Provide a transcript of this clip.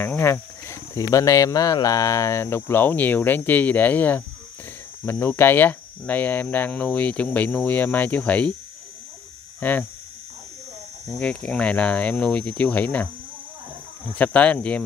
Hẳn ha. Thì bên em á, là đục lỗ nhiều để chi, để mình nuôi cây á. Đây em đang nuôi, chuẩn bị nuôi mai chiếu hỉ ha. Cái này là em nuôi cho chiếu hỉ nè. Sắp tới anh chị em.